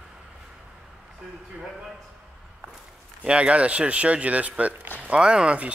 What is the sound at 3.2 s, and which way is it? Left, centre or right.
A man's voice, centre.